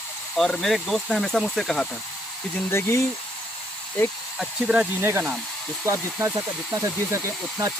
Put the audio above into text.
और मेरे एक दोस्त ने हमेशा मुझसे कहा था कि ज़िंदगी एक अच्छी तरह जीने का नाम, जिसको आप जितना अच्छा जी सकें उतना अच्छा।